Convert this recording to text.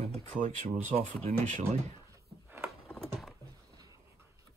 When the collection was offered initially.